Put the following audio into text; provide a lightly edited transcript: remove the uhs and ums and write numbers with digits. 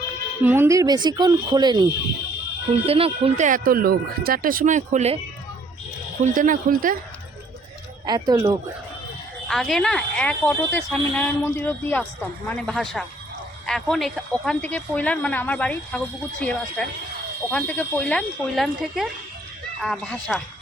মন্দির বেশিক্ষণ খোলেনি, খুলতে না খুলতে এত লোক। 4টের সময় খোলে, খুলতে না খুলতে এত লোক। আগে না এক অটোতে স্বামীনারায়ণ মন্দির অবধি আসতাম, মানে ভাষা। এখন ওখান থেকে পৈলান, মানে আমার বাড়ি ঠাকুরপুকুর 3 বাস স্ট্যান্ড, ওখান থেকে পৈলান, পৈলান থেকে ভাষা।